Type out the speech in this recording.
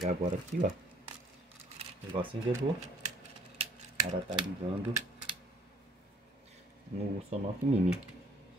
Agora aqui, ó, pegar o acendedor para tá ligando no Sonoff Mini.